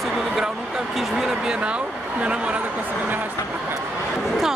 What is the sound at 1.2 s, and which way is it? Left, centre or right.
Speech, centre.